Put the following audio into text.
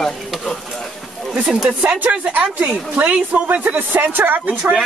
Listen, the center is empty. Please move into the center of the train.